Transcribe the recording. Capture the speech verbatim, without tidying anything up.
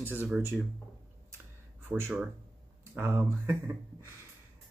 Is a virtue, for sure. Um,